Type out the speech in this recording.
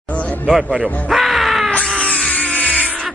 Давай порем.